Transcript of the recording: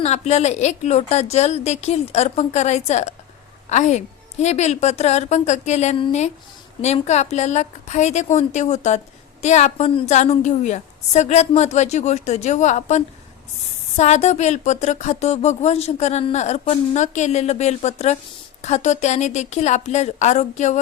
आपल्याला एक लोटा जल देखील अर्पण करायचं आहे. हे बेलपत्र अर्पण केल्याने नेमकं आपल्याला फायदे कोणते होतात ते आपण जाणून घेऊया. सगळ्यात महत्त्वाची गोष्ट, जेव्हा आपण साधं बेलपत्र खातो, भगवान शंकरांना अर्पण न केलेलं बेलपत्र खातो, त्याने देखील आपल्या आरोग्यावर.